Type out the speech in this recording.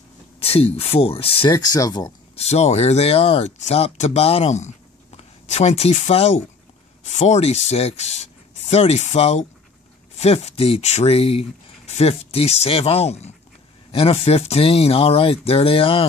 2, 4, 6 of them. So here they are, top to bottom. 24, 46, 34, 53, 57, and a 15. All right, there they are.